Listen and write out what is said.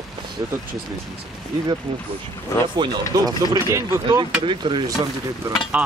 И вот эту часть лестницы. И верхнюю площадь. Я понял. Добрый день, вы кто? Виктор Викторович, замдиректора.